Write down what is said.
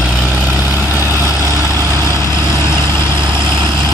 (no speech)